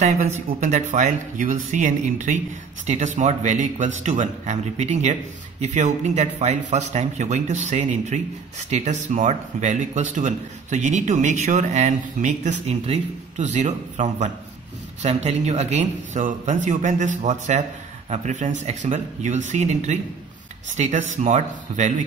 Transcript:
Time once you open that file, you will see an entry status mod value equals to 1. I am repeating here, if you are opening that file first time, you're going to say an entry status mod value equals to 1. So you need to make sure and make this entry to 0 from 1. So I'm telling you again, so once you open this WhatsApp preference XML, you will see an entry status mod value.